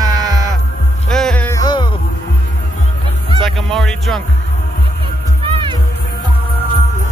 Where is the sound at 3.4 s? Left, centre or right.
Centre.